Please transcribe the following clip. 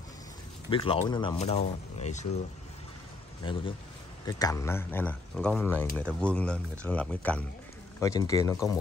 Biết lỗi nó nằm ở đâu ngày xưa. Đây cô chú, cái cành á, đây nè, có cái này người ta vươn lên, người ta làm cái cành. Ở trên kia nó có một.